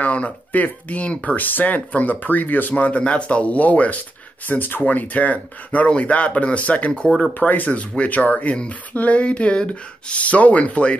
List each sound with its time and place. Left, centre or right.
0.0 s speech: left
2.7 s speech: left